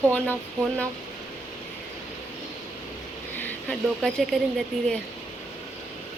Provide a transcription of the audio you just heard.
Phone off, phone off. હા, ડોકા છે કરીને જતી રહે.